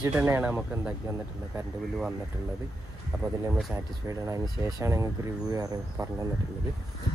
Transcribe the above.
തന്നെയാണ് നമുക്ക് എന്താക്കി വന്നിട്ടുള്ളത്, കറണ്ട് ബില്ല് വന്നിട്ടുള്ളത്. അപ്പോൾ അതിൽ നമ്മൾ സാറ്റിസ്ഫൈഡ് ആണ്. അതിന് ശേഷമാണ് ഞങ്ങൾക്ക് റിവ്യൂ പറഞ്ഞു തന്നിട്ടുള്ളത്.